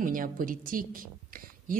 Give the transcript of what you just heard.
Umunyapolitiki.